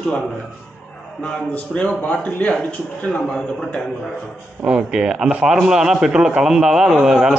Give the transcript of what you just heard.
வாங்க, நான் இந்த ஸ்ப்ரேவை பாட்டிலே அடிச்சு விட்டுட்டு நம்ம அதுக்கப்புறம் டேங்கில் ஊற்றலாம். ஓகே, அந்த ஃபார்முலா ஆனால் பெட்ரோலில் கலந்தால் தான் அது வேலை.